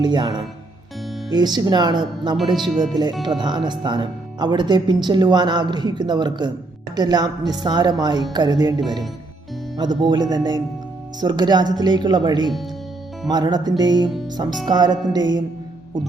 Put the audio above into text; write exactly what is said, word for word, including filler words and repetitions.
യാണ്. യേശുവിനാണ് നമ്മുടെ ജീവിതത്തിലെ പ്രധാന സ്ഥാനം. അവിടുത്തെ പിൻചെല്ലുവാൻ ആഗ്രഹിക്കുന്നവർക്ക് മറ്റെല്ലാം നിസ്സാരമായി കരുതേണ്ടി വരും. അതുപോലെ തന്നെ സ്വർഗരാജ്യത്തിലേക്കുള്ള വഴി മരണത്തിന്റെയും സംസ്കാരത്തിന്റെയും.